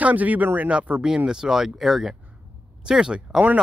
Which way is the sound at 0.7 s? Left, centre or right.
Right.